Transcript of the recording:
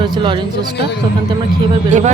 হয়েছিল অরেঞ্জ জুসটা। তো ওখান থেকে আমরা খেয়ে এবার বেরোবো।